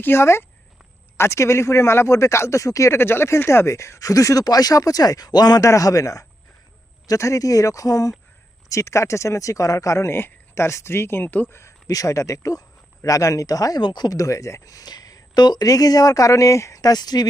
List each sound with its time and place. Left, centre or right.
0.0 s speech: left
3.0 s speech: left
8.7 s speech: left
10.1 s speech: left
11.9 s speech: left